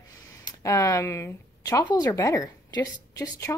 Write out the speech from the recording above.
Chaffles are better. Just